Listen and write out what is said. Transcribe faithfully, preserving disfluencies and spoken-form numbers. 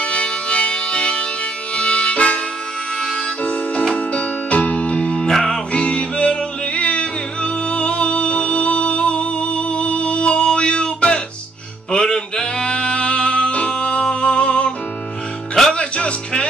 Now he better leave you. Oh, you best put him down, 'cause I just can't.